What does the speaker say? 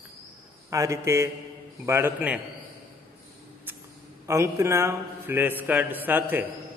આ રીતે બાળકને અંકના ફ્લેશ કાર્ડ સાથે.